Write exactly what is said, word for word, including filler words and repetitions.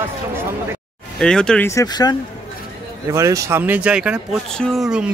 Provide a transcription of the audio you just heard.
এই হচ্ছে রিসেপশন। এবারে সামনে যাই, এখানে প্রচুর রুম।